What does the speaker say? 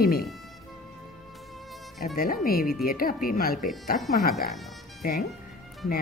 හිමින් ඇදලා මේ විදියට අපි මල් පෙත්තක් මහ ගන්නවා. දැන්.